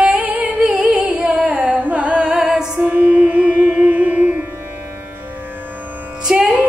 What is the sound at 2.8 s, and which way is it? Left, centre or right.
Music, right.